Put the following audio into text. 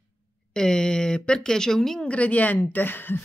Perché c'è un ingrediente.